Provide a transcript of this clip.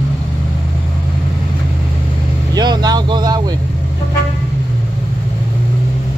Yo, now go that way.